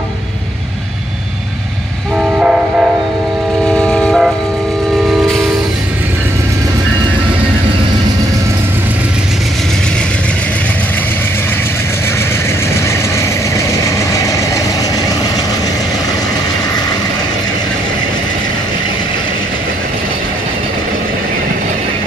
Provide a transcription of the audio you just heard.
(no speech)